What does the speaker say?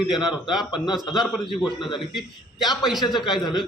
देणार होता, 50,000पर्यंतची घोषणा झाली होती, त्या पैशाचं काय झालं?